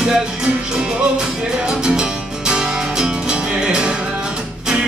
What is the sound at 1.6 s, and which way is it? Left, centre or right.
Music, centre.